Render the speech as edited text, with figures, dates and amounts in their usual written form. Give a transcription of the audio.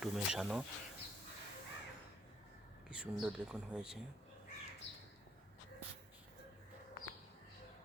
মেশানো। কি সুন্দর দেখুন হয়েছে।